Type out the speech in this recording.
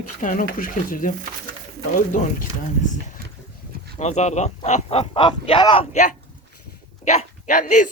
İki tane kuş getirdim. Öldü 12 tanesi. Nazardan. Ah, ah, ah. Gel al gel. Gel gel Liz.